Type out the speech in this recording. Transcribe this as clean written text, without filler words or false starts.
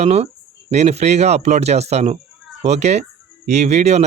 నేను ఫ్రీగా అప్లోడ్ చేస్తాను. ఓకే, ఈ వీడియో.